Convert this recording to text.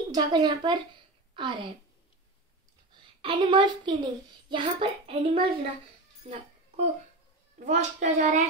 जाकर यहाँ पर आ रहा है। एनिमल्स क्लीनिंग, यहाँ पर एनिमल्स ना को वॉश किया जा रहा है।